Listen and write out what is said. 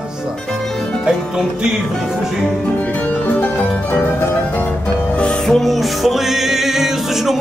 Então tive de fugir. Somos felizes no